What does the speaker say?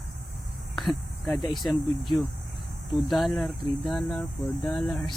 Kada isang video, $2, $3, $4.